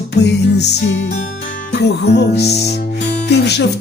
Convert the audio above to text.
Зупинці когось ти вже.